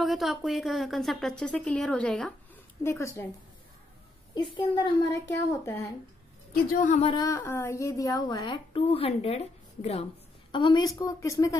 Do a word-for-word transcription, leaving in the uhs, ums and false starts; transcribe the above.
तो आपको ये कंसेप्ट अच्छे से क्लियर हो जाएगा। देखो स्टूडेंट, इसके अंदर हमारा क्या होता है कि जो हमारा ये दिया हुआ है two hundred gram, अब हमें इसको किसमें।